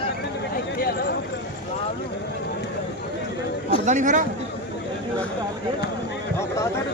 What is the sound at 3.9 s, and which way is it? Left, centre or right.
Speech, right.